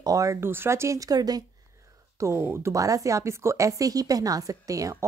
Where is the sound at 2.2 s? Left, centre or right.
Right.